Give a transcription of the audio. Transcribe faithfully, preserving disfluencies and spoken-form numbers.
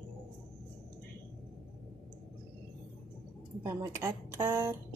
በመቀጠል።